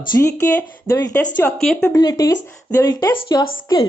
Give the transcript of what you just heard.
GK, they will test your capabilities, they will test your skill.